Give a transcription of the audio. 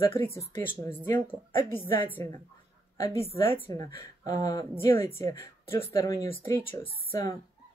Закрыть успешную сделку, обязательно, обязательно делайте трехстороннюю встречу с